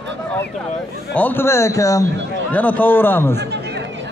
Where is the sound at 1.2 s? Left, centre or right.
Centre.